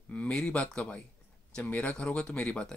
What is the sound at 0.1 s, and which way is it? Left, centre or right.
Speech, centre.